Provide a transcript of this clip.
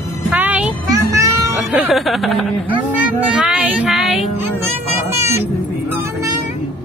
Hi. Hi, hi.